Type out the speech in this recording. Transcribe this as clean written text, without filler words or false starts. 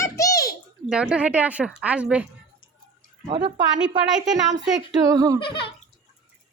যাও একটু হেঁটে আসো, আসবে। ও তো পানি পাড়াইতে নামছে একটু।